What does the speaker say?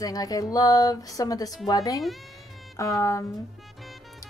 Like, I love some of this webbing.